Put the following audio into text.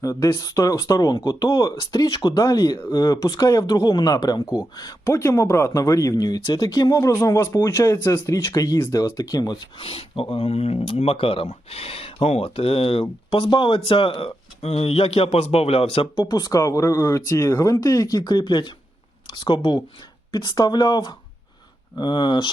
Десь в сторонку, то стрічку далі пускає в другому напрямку, потім обратно вирівнюється. І таким образом у вас виходить, стрічка їздить ось таким ось макаром. От. Позбавиться, як я позбавлявся, попускав ці гвинти, які кріплять скобу, підставляв.